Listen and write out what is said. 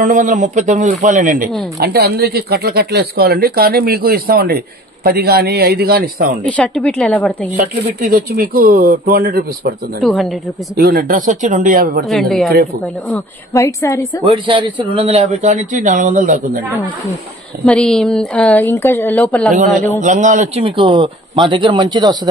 239 రూపాయలేనండి. అంటే అందరికీ కట్టలు కట్టలు వేసుకోవాలండి, కానీ మీకు ఇస్తామండి 10 గాని 5 గాని ఇస్తామండి. ఈ షర్ట్ బిట్లు ఎలా పడతాయి? షర్ట్లు బిట్ ఇది వచ్చి మీకు 200 రూపీస్ పడుతుంది. 200 రూపీస్. ఇదిగోండి, డ్రెస్ వచ్చి 250 పడుతుంది. 250 రూపాయలు. వైట్ శారీస్? వైట్ శారీస్ 250 కానించి 400 దాకా ఉందండి. మరి ఇంకా లోపల లంగాలు? లంగాలు వచ్చి మీకు మా దగ్గర మంచిది వస్తుంది.